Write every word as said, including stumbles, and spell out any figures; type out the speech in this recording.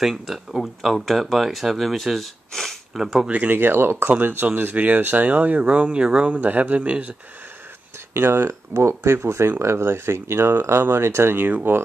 Think that all old dirt bikes have limiters, and I'm probably going to get a lot of comments on this video saying, oh, you're wrong, you're wrong, they have limiters. You know, what people think, whatever they think. You know, I'm only telling you what